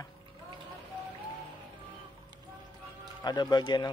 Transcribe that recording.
Ada bagian yang